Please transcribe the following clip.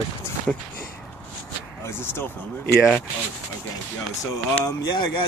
Oh, is it still filming? Yeah. Oh, okay. Yo, so, yeah, guys.